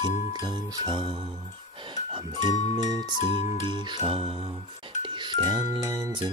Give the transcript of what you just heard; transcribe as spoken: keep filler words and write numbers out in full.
Kindlein, schlaf, am Himmel ziehn die Schaf, die Sternlein sind.